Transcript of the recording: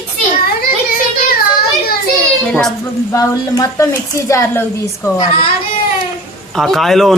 ఇలా బౌల్ మొత్తం మిక్సీ జార్లోకి తీసుకోవాలి. ఆ కాయలో.